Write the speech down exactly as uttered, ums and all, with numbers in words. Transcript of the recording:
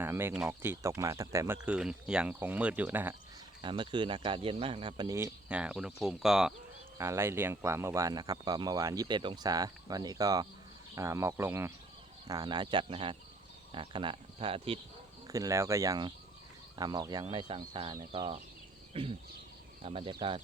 เมฆหมอกที่ตกมาตั้งแต่เมื่อคืนยังคงมืดอยู่นะฮะ เมื่อคืนอากาศเย็นมากนะครับวันนี้อุณหภูมิก็ไล่เรียงกว่าเมื่อวานนะครับก็เมื่อวาน ยี่สิบเอ็ด องศา วันนี้ก็ หมอกลง หนาจัดนะฮะ ขณะพระอาทิตย์ขึ้นแล้วก็ยัง หมอกยังไม่สางซาเนี่ยก็ บรรยากาศ